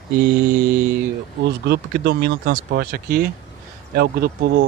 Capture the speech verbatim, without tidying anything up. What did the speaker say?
E os grupos que dominam o transporte aqui é o grupo.